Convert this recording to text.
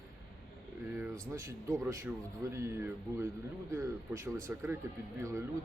І, значить, добре, що в дворі були люди, почалися крики, підбігли люди.